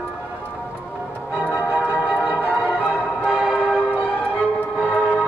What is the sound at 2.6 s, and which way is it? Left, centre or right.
Music, centre.